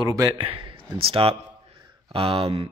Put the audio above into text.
Little bit, then stop.